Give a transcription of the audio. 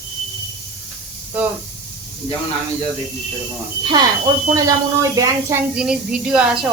তো যেমন আমি যা দেখি সেরকম আছে। হ্যাঁ, ওর ফোনে যেমন ওই ব্যাং ছ্যাং জিনিস ভিডিও আসে।